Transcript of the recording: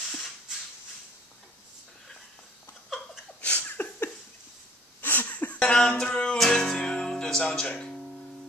And I'm through with you. Do a sound check.